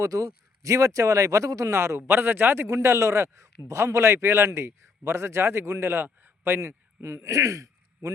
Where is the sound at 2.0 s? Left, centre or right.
Right.